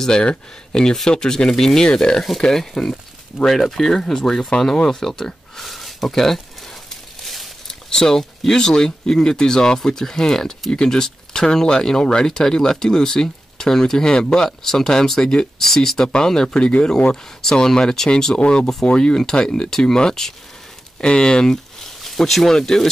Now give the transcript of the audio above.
There, and your filter is going to be near there, okay? And right up here is where you'll find the oil filter, okay? So usually you can get these off with your hand. You can just turn left, you know, righty-tighty, lefty-loosey, turn with your hand. But sometimes they get seized up on there pretty good, or someone might have changed the oil before you and tightened it too much. And what you want to do is